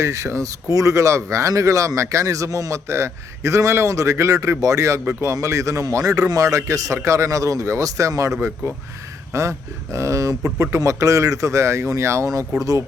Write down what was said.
ಸ್ಕೂಲುಗಳ ವ್ಯಾನ್ಗಳ mechanism ಮತ್ತು ಇದ್ರ ಮೇಲೆ ಒಂದು ರೆಗ್ಯುಲೇಟ್ರಿ ಬಾಡಿ ಆಗಬೇಕು. ಆಮೇಲೆ ಇದನ್ನು ಮಾನಿಟ್ರ್ ಮಾಡೋಕ್ಕೆ ಸರ್ಕಾರ ಏನಾದರೂ ಒಂದು ವ್ಯವಸ್ಥೆ ಮಾಡಬೇಕು. ಪುಟ್ಟ ಪುಟ್ಟ ಮಕ್ಕಳುಗಳಿರ್ತದೆ, ಇವನು ಯಾವನೋ ಕುಡಿದು.